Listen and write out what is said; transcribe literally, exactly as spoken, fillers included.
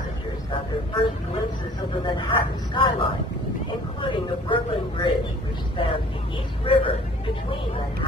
Passengers got their first glimpses of the Manhattan skyline, including the Brooklyn Bridge, which spans the East River between Manhattan.